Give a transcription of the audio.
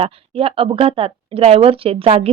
या अपघातात ड्रायव्हरचे जागीच.